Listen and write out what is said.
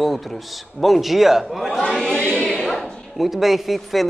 Outros. Bom dia! Bom dia! Muito bem, fico feliz.